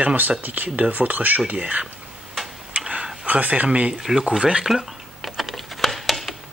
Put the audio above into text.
Thermostatique de votre chaudière. Refermez le couvercle.